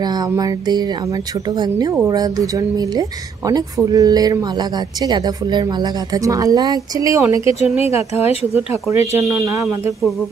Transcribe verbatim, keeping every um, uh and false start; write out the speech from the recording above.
আমাদের আমার ছোট ভাগ্নে, ওরা দুজন মিলে অনেক ফুলের মালা গাচ্ছে, গাঁদা ফুলের মালা গাঁথা। মালা অ্যাকচুয়ালি অনেকের জন্যই গাঁথা হয়, শুধু ঠাকুরের জন্য না। আমাদের পূর্ব।